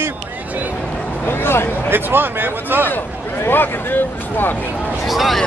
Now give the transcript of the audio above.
It's fun, man. What's up? We're just walking, dude. We're just walking.